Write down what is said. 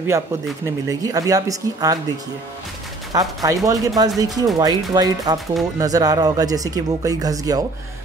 भी आपको देखने मिलेगी। अभी आप इसकी आँख देखिए, आप आई बॉल के पास देखिए, वाइट वाइट आपको नज़र आ रहा होगा जैसे कि वो कहीं घस गया हो।